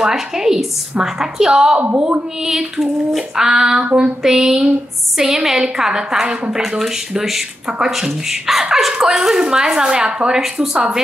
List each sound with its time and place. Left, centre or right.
0.0 s speech: centre
4.2 s speech: centre
6.6 s speech: centre; by 10.4 s right